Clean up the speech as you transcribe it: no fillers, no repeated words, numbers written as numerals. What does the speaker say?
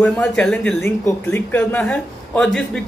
OMR challenge link को click करना है और जिस भी